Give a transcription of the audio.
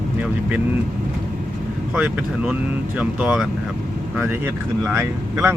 เนี่ยจะเป็น ค่อยเป็นถนนเชื่อมต่อกันนะครับน่าจะเฮ็ดขึ้นหลายกำลัง